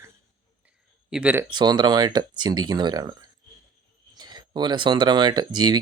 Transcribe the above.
ഇവർ സ്വതന്ത്രമായിട്ട് ചിന്തിക്കുന്നവരാണ്. അതുപോലെ സ്വതന്ത്രമായിട്ട്.